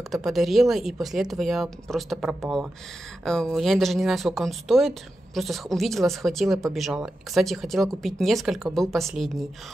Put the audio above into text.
Как-то подарила, и после этого я просто пропала. Я даже не знаю, сколько он стоит. Просто увидела, схватила и побежала. Кстати, хотела купить несколько, был последний.